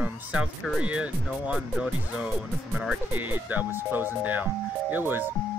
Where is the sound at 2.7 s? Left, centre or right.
Centre.